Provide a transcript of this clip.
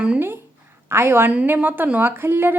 আপনি আই অন্যে মতো নোয়াখালীর।